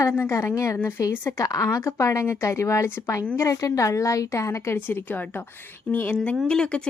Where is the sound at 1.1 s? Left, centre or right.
Left.